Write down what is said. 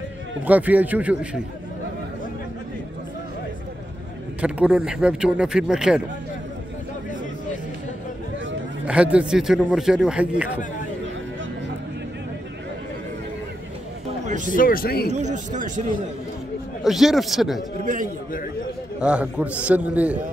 وبقى فيها 22. تنقولوا للحباب تونا فين ما كانوا. هذا الزيتون المرجاني وحييكم. 26 2 26. اش دايرة في السنة هذه؟ رباعية. نقول السن اللي.